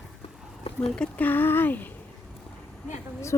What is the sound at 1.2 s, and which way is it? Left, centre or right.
Speech, left.